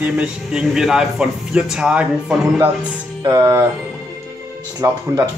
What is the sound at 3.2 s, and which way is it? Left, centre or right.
Music, right.